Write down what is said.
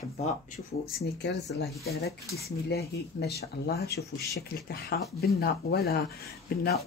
حبه. شوفوا سنيكرز الله يبارك، بسم الله ما شاء الله. شوفوا الشكل تاعها بنه ولا بنه.